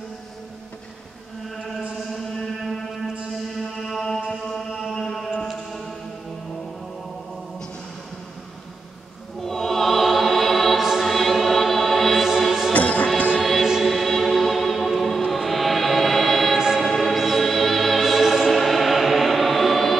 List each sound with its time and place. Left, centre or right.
2.6 s a sound: centre
3.5 s music: centre
5.0 s a sound: centre
9.4 s choir: centre
12.7 s music: left
13.4 s music: centre
16.5 s music: centre
16.8 s music: centre